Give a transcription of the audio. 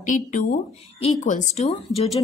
42 equals to जो जो।